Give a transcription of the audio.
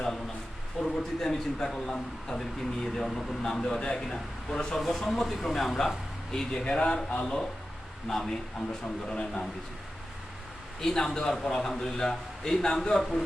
আলো নামে। পরবর্তীতে আমি চিন্তা করলাম তাদেরকে নিয়ে যে অন্য কোনো নাম দেওয়া যায় কিনা। পরে সর্বসম্মতিক্রমে আমরা এই যে হেরার আলো নামে আমরা সংগঠনের নাম দিয়েছি। এই নাম দেওয়ার পর আলহামদুলিল্লাহ, এই নাম দেওয়ার পূর্বে।